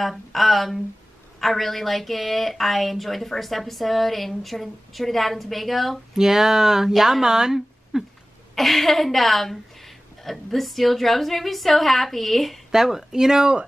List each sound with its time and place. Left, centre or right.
0.0 s speech: centre
6.1 s speech: centre
8.5 s speech: centre
12.7 s speech: centre